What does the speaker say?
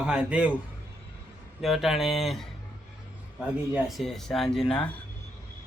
મહાદેવ. જો અટાણે વાગી ગયા છે સાંજના.